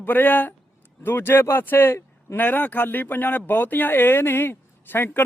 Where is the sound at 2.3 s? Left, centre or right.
Left.